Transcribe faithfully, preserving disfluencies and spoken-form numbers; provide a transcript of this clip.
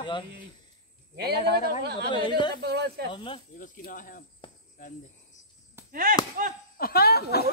यही लग रहा है थोड़ा आगे थोड़ा इसका। ये बस की ना है।